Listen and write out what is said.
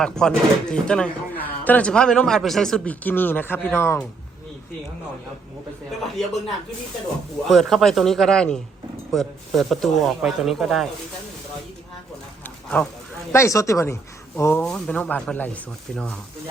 พักผ่อนเต็มที่เจ้านาย เจ้านายจะพาไปน้องอาจไปใส่ชุดบิกินี่นะครับพี่น้อง นี่สิ่งข้างนอกนี่เอาหมูไปเซล แต่ว่าเดี๋ยวเบิ่งน้ำคือที่สะดวกหัว เปิดเข้าไปตรงนี้ก็ได้นี่ เปิดประตูออกไปตรงนี้ก็ได้ สวัสดีทั้ง125 คนนะคะ เอาไล่สดติบ่นี่ โอ้ยเป็นน้องบาทเพิ่นไล่สดพี่น้อง